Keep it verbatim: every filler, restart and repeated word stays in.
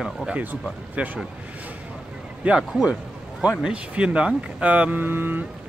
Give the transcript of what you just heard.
Genau, okay, ja. Super, sehr schön. Ja, cool. Freut mich. Vielen Dank. Ähm,